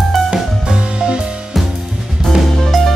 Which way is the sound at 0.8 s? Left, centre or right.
Right.